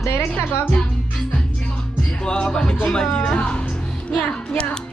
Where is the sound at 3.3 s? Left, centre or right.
Left.